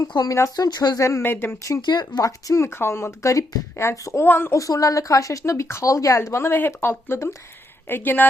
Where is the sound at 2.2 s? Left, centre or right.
Left.